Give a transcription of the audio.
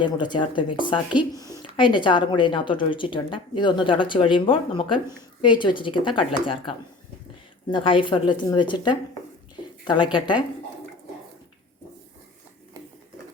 കൂടെ ചേർത്ത് മിക്സാക്കി അതിന്റെ ചാറും കൂടി ഇതിനകത്തോട്ട് ഒഴിച്ചിട്ടുണ്ട്. ഇതൊന്ന് തിളച്ച് കഴിയുമ്പോൾ നമുക്ക് വേവിച്ച് വെച്ചിരിക്കുന്ന കടല ചേർക്കാം. ഒന്ന് ഹൈ ഫയറിൽ ചെന്ന് വെച്ചിട്ട് തിളയ്ക്കട്ടെ.